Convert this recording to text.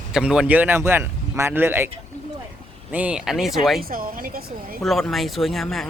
จำนวนเยอะนะเพื่อนมาเลือกไอ้ นี่อันนี้สวย ที่สองอันนี้ก็สวย คุณหลอดใหม่สวยงามมาก.